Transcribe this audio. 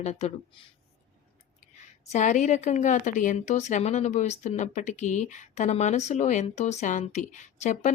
అతడు. శారీరకంగా అతడు ఎంతో శ్రమను అనుభవిస్తున్నప్పటికీ తన మనసులో ఎంతో శాంతి.